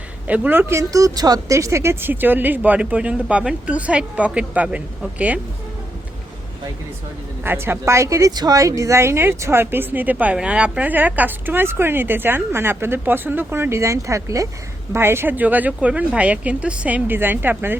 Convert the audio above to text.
এগুলোর কিন্তু 36 থেকে 46 বডি পর্যন্ত পাবেন, two side pocket পাবেন। ওকে, আচ্ছা, পাইকারি 6 ডিজাইনের 6 পিস নিতে পারবেন। আর আপনারা যারা কাস্টমাইজ করে নিতে চান, মানে আপনাদের পছন্দ কোনো ডিজাইন থাকলে ভাইয়ের সাথে যোগাযোগ করবেন, ভাইয়া কিন্তু সেম ডিজাইনটা আপনাদের।